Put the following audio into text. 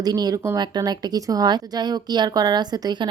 দিনই এরকম একটা না একটা কিছু হয়। তো যাই হোক, কি আর করার আছে। তো এখানে।